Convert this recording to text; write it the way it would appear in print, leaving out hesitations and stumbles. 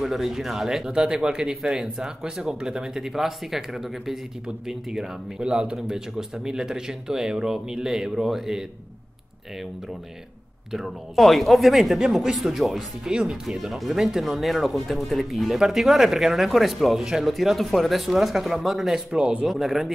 Quello originale. Notate qualche differenza? Questo è completamente di plastica, credo che pesi tipo 20 grammi. Quell'altro invece costa 1300 euro, 1000 euro e è un drone dronoso. Poi ovviamente abbiamo questo joystick e io mi chiedo, no? Ovviamente non erano contenute le pile, in particolare perché non è ancora esploso, cioè l'ho tirato fuori adesso dalla scatola ma non è esploso. Una grandissima